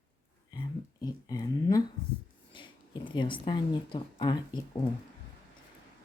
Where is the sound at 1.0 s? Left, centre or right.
Centre.